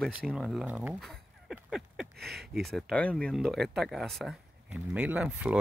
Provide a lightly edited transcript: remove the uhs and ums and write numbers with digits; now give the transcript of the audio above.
Vecino al lado. Y se está vendiendo esta casa en Mainland, Florida.